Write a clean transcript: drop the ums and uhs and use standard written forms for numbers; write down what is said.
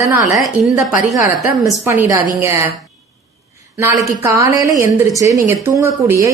அதனால இந்த பரிகாரத்தை மிஸ் பண்ணிடாதீங்க. நாளைக்கு காலையில எந்திரிச்சு நீங்க தூங்கக்கூடிய